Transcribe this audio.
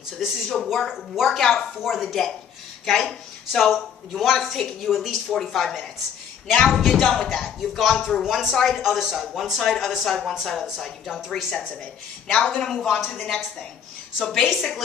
So this is your workout for the day, okay? So you want it to take you at least 45 minutes. Now you're done with that. You've gone through one side, other side, one side, other side, one side, other side. You've done 3 sets of it. Now we're going to move on to the next thing. So basically,